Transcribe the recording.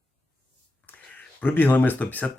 Пробігли ми 150.